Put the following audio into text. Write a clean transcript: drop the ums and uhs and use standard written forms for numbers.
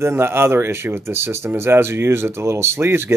Then the other issue with this system is as you use it, the little sleeves get